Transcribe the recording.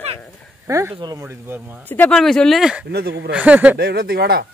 சொல்ல முடியுது பாருமா. சித்தப்பா போய் சொல்லு. வினோத் கூப்பிடுறாரு. டேய் வினோத்துக்கு வாடா.